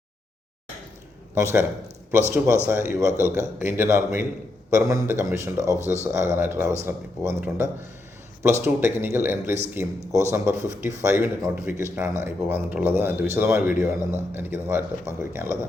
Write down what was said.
നമസ്കാരം. +2 പാസ്സായ യുവാക്കൾക്ക് ഇന്ത്യൻ ആർമിയിൽ permanent commissioned officers ആകാനായിട്ടുള്ള അവസരം ഇപ്പോൾ വന്നിട്ടുണ്ട്. +2 Technical Entry Scheme course number 55-ന്റെ നോട്ടിഫിക്കേഷനാണ് ഇപ്പോൾ വന്നിട്ടുള്ളത്. അതിന്റെ വിശദമായ വീഡിയോ ആണെന്ന് എനിക്ക് നിങ്ങളുമായിട്ട് പങ്കുവയ്ക്കാനുള്ളത്.